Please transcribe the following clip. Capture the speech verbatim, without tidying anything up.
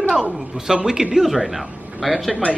Out some wicked deals right now. Like I check my